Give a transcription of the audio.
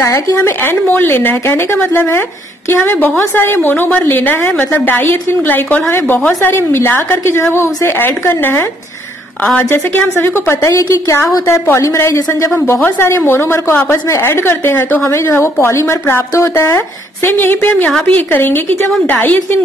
बताया कि हमें एन मोल लेना है। कहने का मतलब है कि हमें बहुत सारे मोनोमर लेना है, मतलब डाइएथिलीन ग्लाइकोल हमें बहुत सारे मिला करके जो है वो उसे ऐड करना है। जैसे कि हम सभी को पता ही है कि क्या होता है पॉलीमराइजेशन। जब हम बहुत सारे मोनोमर को आपस में ऐड करते हैं तो हमें जो है वो पॉलीमर प्राप्त होता है। सेम यहीं पे हम यहाँ भी करेंगे कि जब हम डाइएथिलीन